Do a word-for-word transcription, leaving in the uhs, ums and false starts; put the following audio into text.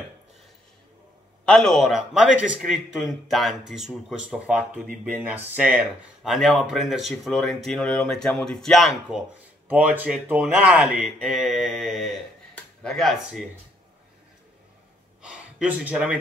Allora, ma avete scritto in tanti su questo fatto di Bennacer, andiamo a prenderci Florentino e lo mettiamo di fianco, poi c'è Tonali, e... ragazzi, io sinceramente